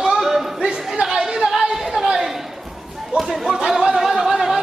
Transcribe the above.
Nicht innen rein, innen rein, innen rein! Weiter, weiter, weiter, weiter, weiter!